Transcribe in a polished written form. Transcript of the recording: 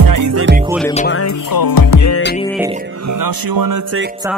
Catties, they be calling my phone, yeah. Now she wanna take time.